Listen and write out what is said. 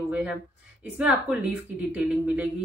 हुए हैं। इसमें आपको लीफ की डिटेलिंग मिलेगी।